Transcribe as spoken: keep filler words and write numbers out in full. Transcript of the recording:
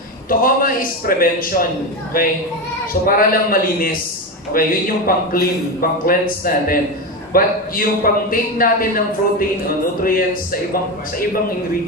Tocoma is prevention. Okay? So para lang malinis. Okay, yun yung pang-clean, pang-cleanse natin. But yung pang-take natin ng protein o nutrients sa ibang sa ibang ingredients.